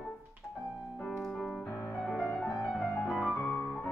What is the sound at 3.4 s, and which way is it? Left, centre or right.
Music, left.